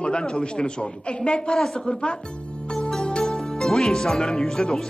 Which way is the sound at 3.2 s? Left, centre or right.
Centre.